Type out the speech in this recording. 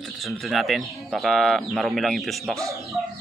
Sundutin natin. Baka marumi lang yung fuse box.